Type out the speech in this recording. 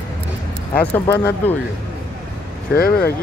Ah, son panas tuyos. Chévere aquí.